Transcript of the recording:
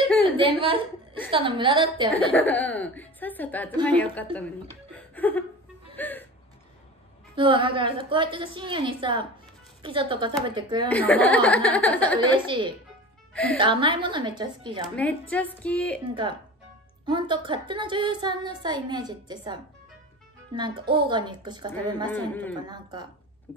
分電話したの無駄だったよね。うん、さっさと集まりゃよかったのに。そう、だからさ、こうやってさ、深夜にさ、ピザとか食べてくれるのもなんかさ、嬉しい。なんか甘いものめっちゃ好きじゃん。めっちゃ好き。なんかほんと勝手な女優さんのさ、イメージってさ、なんかオーガニックしか食べませんとか、なんか。